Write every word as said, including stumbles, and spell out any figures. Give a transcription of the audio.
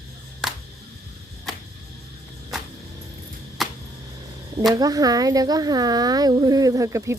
เดี๋ยวก็หาย เดี๋ยวก็หายอุ้ยเธอกระพริบ